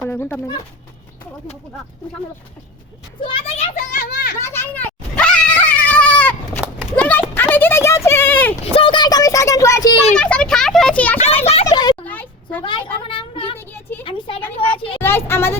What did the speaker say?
শুনতাম না। আমি জিতে গেছি। সো গাইস, আমি সেকেন্ড হয়েছি। গাইস, আমি থার্ড হয়েছি। আমি first হয়েছি। সো গাইস, এখন আমরা জিতে গিয়েছি। আমি সেকেন্ড হয়েছি। গাইস, আমাদের।